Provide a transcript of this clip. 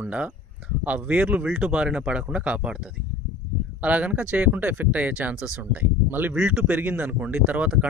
ఆ వేర్లు విల్టు బారిన పడకుండా కాపాడుతుంది. అలా కనుక చేయకుండా ఎఫెక్ట్ అయ్యే ఛాన్సెస్ ఉంటాయి. మళ్ళీ విల్టు పెరిగింది అనుకోండి, తర్వాత.